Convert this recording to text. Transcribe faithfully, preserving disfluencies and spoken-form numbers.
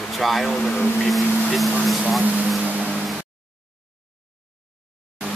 A child, or maybe didn't learn his.